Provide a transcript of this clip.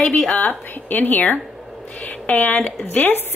Baby up in here. And this